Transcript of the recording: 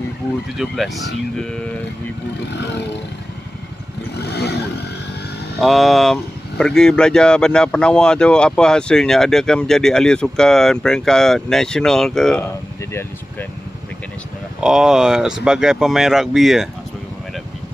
2017 hingga 2020, 2022. Pergi belajar Bandar Penawar tu apa hasilnya? Adakah menjadi ahli sukan peringkat nasional ke? Menjadi ahli sukan peringkat nasional lah. Oh, sebagai pemain rugby ya? Sebagai pemain rugby.